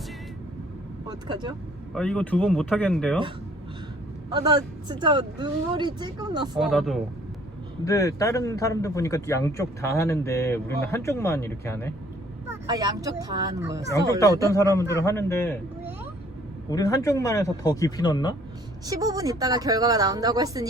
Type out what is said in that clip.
어떡하죠? 아, 이거 두 번 못 하겠는데요? 아, 나 진짜 눈물이 찔끔 났어. 어, 나도. 근데 다른 사람들 보니까 양쪽 다 하는데 우리는 한쪽만 이렇게 하네. 아, 양쪽 다 하는 거였어? 양쪽 다 어떤 사람들은 하는데 우리는 한쪽만 해서 더 깊이 넣나? 15분 있다가 결과가 나온다고 했으니.